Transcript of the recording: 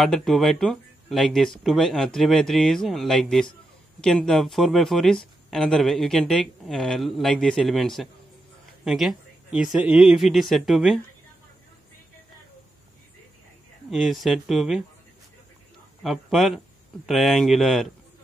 Order 2 by 2 like this, 2 by 3 by 3 is like this. You can 4 by 4 is another way. You can take like these elements. Okay, if it is said to be upper triangular.